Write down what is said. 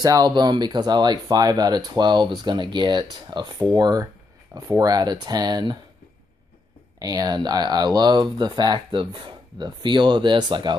This album, because I like 5 out of 12, is going to get a 4 out of 10. And I love the fact of the feel of this. Like, I